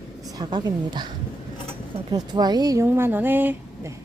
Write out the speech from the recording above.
사각입니다. 이렇게 해서 두 아이 6만원에 네.